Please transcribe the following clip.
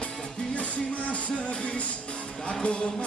Γιατί εσύ μαζεύεις τα κομμάτια.